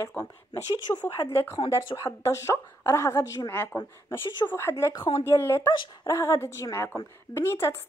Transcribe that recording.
ديالكم. ماشي تشوفوا واحد l'écran دارت واحد الضجة راها غتجي معاكم، ماشي تشوفوا واحد l'écran ديال les taches راها غادا تجي معاكم. بنيتات.